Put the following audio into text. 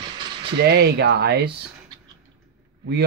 Today, guys, we